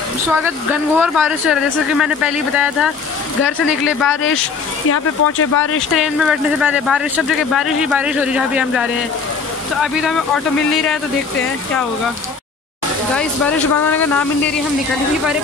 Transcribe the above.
स्वागत घनघोर बारिश से, जैसे कि मैंने पहले ही बताया था। घर से निकले बारिश, यहाँ पे पहुँचे बारिश, ट्रेन में बैठने से पहले बारिश, सब जगह बारिश ही बारिश हो रही है जहाँ भी हम जा रहे हैं। तो अभी तो हमें ऑटो मिल नहीं रहा है, तो देखते हैं क्या होगा। गाइस बारिश बंद होने का नाम ही नहीं ले रही, हम निकल ही नहीं पा रहे।